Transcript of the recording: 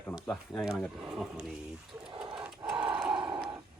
ദാ, ഞാൻ ഇണങ്ങട്ടെ. മോനെ.